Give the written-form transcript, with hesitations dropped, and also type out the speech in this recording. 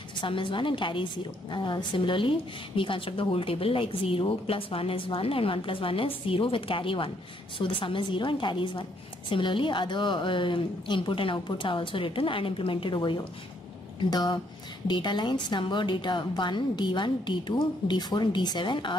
So sum is 1 and carry is 0. Similarly, we construct the whole table like 0 plus 1 is 1 and 1 plus 1 is 0 with carry 1. So the sum is 0 and carry is 1. Similarly, other input and outputs are also written and implemented over here. The data lines number data 1, D1, D2, D4 and D7 are